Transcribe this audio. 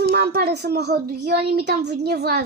Mam parę samochodów i oni mi tam nie włazą.